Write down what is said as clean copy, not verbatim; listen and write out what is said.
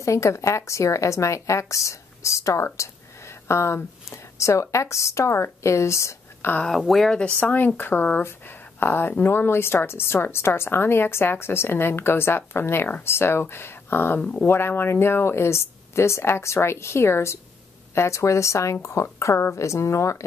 Think of x here as my x start. So x start is where the sine curve normally starts. It starts on the x-axis and then goes up from there. So what I want to know is this x right here, that's where the sine curve is.